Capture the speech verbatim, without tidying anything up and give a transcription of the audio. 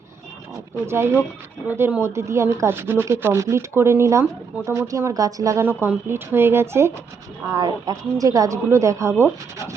তো যাই হোক, রোদের মধ্যে দিয়ে আমি কাজগুলোকে কমপ্লিট করে নিলাম। মোটামুটি আমার গাছ লাগানো কমপ্লিট হয়ে গেছে। আর এখন যে গাছগুলো দেখাবো।